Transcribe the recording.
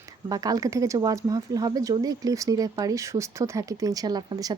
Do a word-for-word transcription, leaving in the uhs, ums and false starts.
বা কালকে থেকে যে ওয়াজ মাহফিল হবে, যদি ক্লিপস নিতে পারি, সুস্থ থাকি, তো ইনশাল্লাহ আপনাদের সাথে।